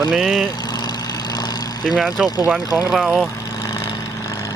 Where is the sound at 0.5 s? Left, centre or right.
Left.